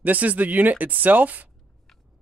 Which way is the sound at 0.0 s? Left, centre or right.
Right.